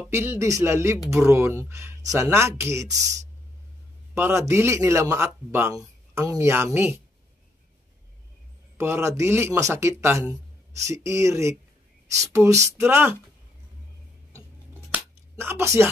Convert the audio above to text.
Mapildi sila LeBron sa Nuggets para dili nila maatbang ang Miami. Para dili masakitan si Erik Spoelstra. Naa ba siya?